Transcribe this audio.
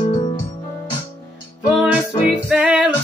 For sweet fellowship.